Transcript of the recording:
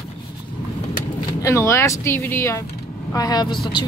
And the last DVD I have is the